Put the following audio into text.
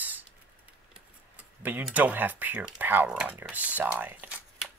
But you don't have pure power on your side.